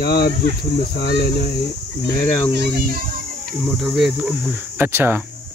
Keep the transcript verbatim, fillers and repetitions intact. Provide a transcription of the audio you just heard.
जनाब जित्थों मिसाल है ना, मेरा अंगूरी मोटरवे तो अग्गू। अच्छा।